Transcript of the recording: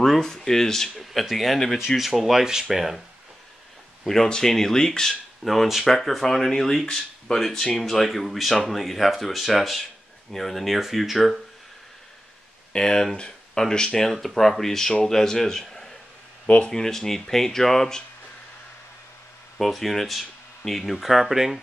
Roof is at the end of its useful lifespan. We don't see any leaks. No inspector found any leaks, but it seems like it would be something that you'd have to assess, in the near future and understand that the property is sold as is. Both units need paint jobs. Both units need new carpeting.